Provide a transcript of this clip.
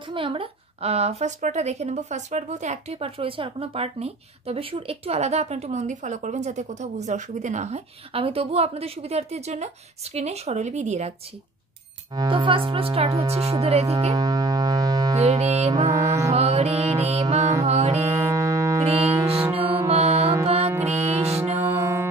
প্রথমে আমরা ফার্স্ট পার্টটা দেখে নেবো। ফার্স্ট পার্ট বলতে একটাই পার্ট রয়েছে, আর কোনো পার্ট নেই। তবে সুর একটু আলাদা, আপনার একটু মন দিয়ে ফলো করবেন যাতে কোথাও বুঝতে অসুবিধে না হয়। আমি তবুও আপনাদের সুবিধার্থের জন্য স্ক্রিনে স্বরলিপি দিয়ে রাখছি। তো first part start হচ্ছে শুধু রে থেকে। রে মা হরে রে মা হরে কৃষ্ণ মা পা কৃষ্ণ।